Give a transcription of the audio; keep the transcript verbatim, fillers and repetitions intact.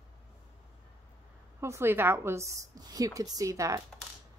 Hopefully that was, you could see that.